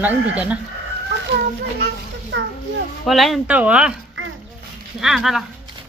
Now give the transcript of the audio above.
Lawv ib ntsis cov no. Ua lawv ntau os. Nqa los.